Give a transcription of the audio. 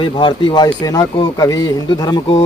भारतीय वायुसेना को, कभी हिंदू धर्म को।